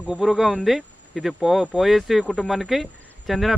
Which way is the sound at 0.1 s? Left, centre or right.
Centre.